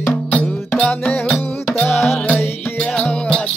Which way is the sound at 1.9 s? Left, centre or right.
Left.